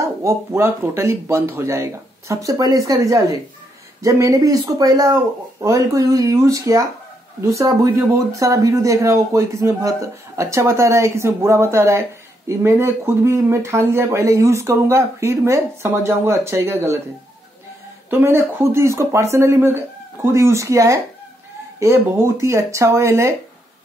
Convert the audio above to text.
वो पूरा टोटली बंद हो जाएगा। सबसे पहले इसका रिजल्ट है। जब मैंने भी इसको पहला ऑयल को यूज किया, दूसरा वीडियो बहुत सारा वीडियो देख रहा हूँ, कोई किसमें बहुत अच्छा बता रहा है, किसमें बुरा बता रहा है। मैंने खुद भी मैं ठान लिया पहले यूज करूंगा फिर मैं समझ जाऊंगा अच्छा है क्या गलत है। तो मैंने खुद इसको पर्सनली मैं खुद यूज किया है। ये बहुत ही अच्छा ऑयल है।